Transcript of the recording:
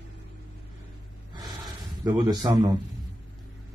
Da bude sa mnom.